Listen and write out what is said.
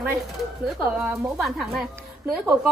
Này, lưỡi của mẫu bản thẳng này, lưỡi của.